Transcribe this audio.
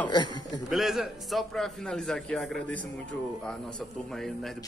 Beleza? Só pra finalizar aqui, eu agradeço muito a nossa turma aí, o Nerd.